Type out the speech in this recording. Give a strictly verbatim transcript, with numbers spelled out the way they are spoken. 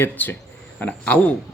છે. અને આવું.